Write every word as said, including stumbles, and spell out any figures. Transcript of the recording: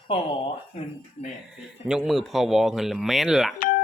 พ่อหมอแน่ ยกมือพ่อวอเงินละแม่นละ.